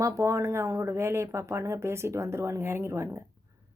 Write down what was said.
போவானுங்க, அவங்களோட வேலையை பார்ப்பானுங்க, பேசிட்டு வந்துடுவானுங்க, இறங்கிடுவானுங்க.